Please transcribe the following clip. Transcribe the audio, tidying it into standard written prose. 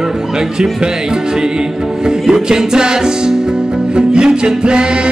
Hanky Panky. You can touch, you can play.